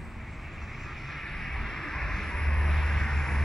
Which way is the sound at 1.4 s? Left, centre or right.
Centre.